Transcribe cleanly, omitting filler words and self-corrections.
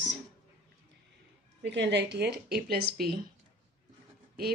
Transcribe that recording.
We can write here A plus B, A.